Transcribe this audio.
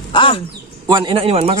Ah, Wan, enak ini, Wan. Makan.